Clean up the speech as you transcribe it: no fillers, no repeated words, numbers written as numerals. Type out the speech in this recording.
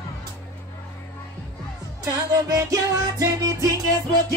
Now go break your heart, anything is broken.